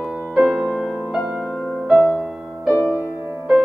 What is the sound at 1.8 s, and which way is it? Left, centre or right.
Music, centre.